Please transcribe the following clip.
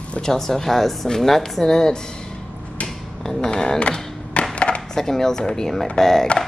which also has some nuts in it. And then second meal's already in my bag.